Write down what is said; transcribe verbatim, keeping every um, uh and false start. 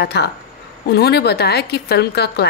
था। उन्होंने बताया कि फिल्म का।